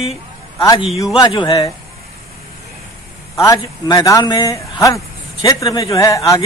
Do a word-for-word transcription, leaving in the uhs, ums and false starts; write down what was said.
आज युवा जो है आज मैदान में हर क्षेत्र में जो है आगे।